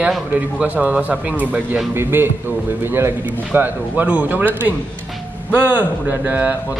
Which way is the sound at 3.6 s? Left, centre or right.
Centre.